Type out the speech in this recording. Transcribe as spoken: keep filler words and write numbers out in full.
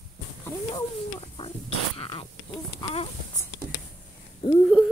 I don't know where our cat is at. Ooh.